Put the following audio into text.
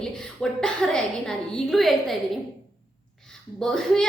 ಒಟ್ಟಾರೆಯಾಗಿ ನಾನು ಈಗಲೂ ಹೇಳ್ತಾ ಇದ್ದೀನಿ, ಭವ್ಯ.